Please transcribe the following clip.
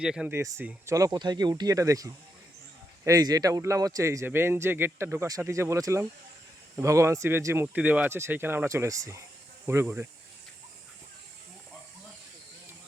এখান দিয়ে এসছি, চলো কোথায় কি উঠি এটা দেখি। এই যে এটা উঠলাম হচ্ছে এই যে মেন যে গেটটা ঢোকার সাথে যে বলেছিলাম ভগবান শিবের যে মূর্তি দেওয়া আছে সেইখানে আমরা চলে এসেছি ঘুরে ঘুরে।